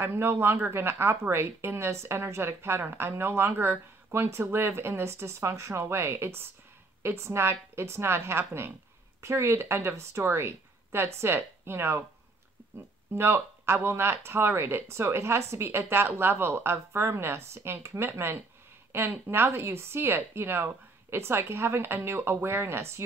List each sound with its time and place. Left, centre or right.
0.0 s speech: right
13.1 s speech: right